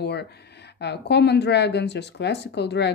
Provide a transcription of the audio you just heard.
Or common dragons, just classical dragons.